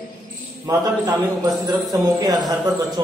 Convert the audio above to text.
माता पिता में उपस्थित रक्त समूह के आधार पर बच्चों।